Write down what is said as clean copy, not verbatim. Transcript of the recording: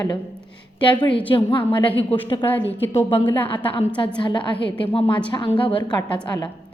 त्यावेळी जेव्हा मला ही गोष्ट कळाली की तो बंगला आता आमचाच झाला आहे, तेव्हा माझ्या अंगावर काटाच आला.